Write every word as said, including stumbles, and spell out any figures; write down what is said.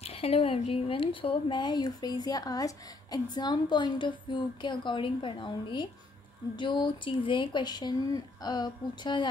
Hello everyone, सो मैं यूफ्रेजिया आज exam point of view के अकॉर्डिंग पढ़ाऊँगी। जो चीज़ें क्वेश्चन पूछा।